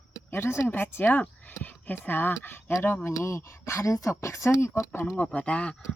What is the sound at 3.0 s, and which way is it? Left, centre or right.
Speech, left.